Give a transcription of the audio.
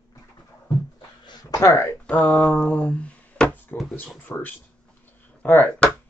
All right, let's go with this one first. All right.